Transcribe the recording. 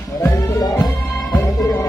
और इसके बाद मंच के।